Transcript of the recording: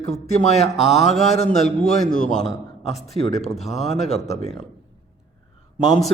കൃത്യമായ ആഹാരം നൽകുക എന്നതുമാണ് അസ്ഥിയുടെ പ്രധാന കർത്തവ്യങ്ങൾ. മാംസ.